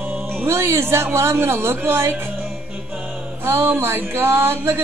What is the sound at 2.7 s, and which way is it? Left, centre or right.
Music, right.